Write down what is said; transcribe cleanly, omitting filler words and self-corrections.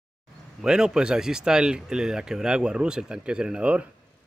Bueno, pues así está la quebrada Guarruz, el tanque serenador.